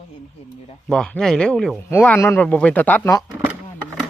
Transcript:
เห็นอยู่นะ บ่ใหญ่เร็วเร็วเมื่อวานมันบ่เป็นตะตัดเนาะ ว่านมัน